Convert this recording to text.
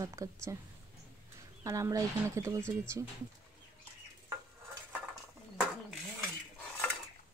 ভাত খাচ্ছে, আর আমরা এখানে খেতে বসে গেছি।